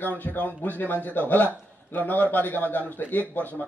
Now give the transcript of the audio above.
Account सेकाउन्ट बुझ्ने मान्छे त होला। ल नगरपालिकामा जानुहोस् त, एक वर्षमा।